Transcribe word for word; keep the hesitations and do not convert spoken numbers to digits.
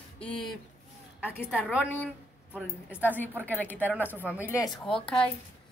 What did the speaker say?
Y aquí está Ronin, por, está así porque le quitaron a su familia, es Hawkeye.